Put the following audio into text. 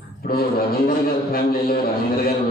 ఇప్పుడు రవీందర్ గారి ఫ్యామిలీలో రవీందర్ గారు.